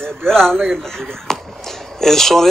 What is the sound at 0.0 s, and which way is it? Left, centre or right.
Speech, centre.